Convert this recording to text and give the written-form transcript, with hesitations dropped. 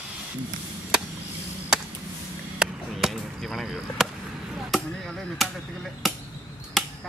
ᱩᱱᱤ ᱟᱞᱮ ᱢᱮᱛᱟᱜ ᱞᱮ ᱛᱮᱜᱮ ᱞᱮ᱾